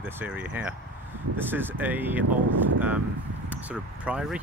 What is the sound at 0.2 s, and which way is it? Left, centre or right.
Speech, centre.